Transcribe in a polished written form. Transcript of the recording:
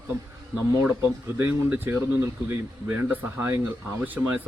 നമ്മോടൊപ്പം ഹൃദയം കൊണ്ട് ചേർന്നു നിൽക്കുകയും വേണ്ട സഹായങ്ങൾ ആവശ്യമായ.